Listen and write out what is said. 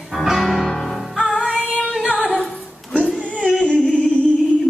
I'm not a baby.